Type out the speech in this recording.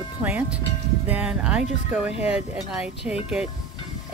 Plant, then I just go ahead and I take it.